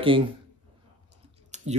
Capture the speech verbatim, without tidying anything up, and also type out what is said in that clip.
You